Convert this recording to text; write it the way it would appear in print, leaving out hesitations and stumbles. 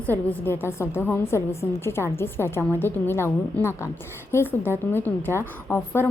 Service देत असाल तर होम सर्व्हिसिंगचे चार्जेस त्याच्यामध्ये तुम्ही लावू नका. हे सुद्धा तुम्ही तुमच्या ऑफर.